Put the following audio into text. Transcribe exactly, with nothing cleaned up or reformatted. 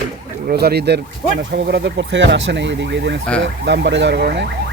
রোজার ঈদের মানে শবেবরাতের পর থেকে আর আসে নাই এদিকে দিনাজপুরে, দাম বাড়ে যাওয়ার কারণে।